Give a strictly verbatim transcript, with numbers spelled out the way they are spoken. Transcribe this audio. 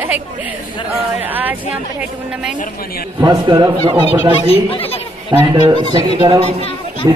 और आज यहाँ पर है tournament. First curve Om Prakash ji and second curve.